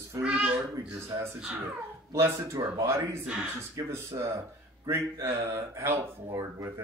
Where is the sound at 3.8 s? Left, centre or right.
Right.